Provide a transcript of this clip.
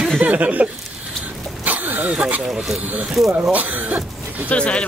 そうやろ。それさ。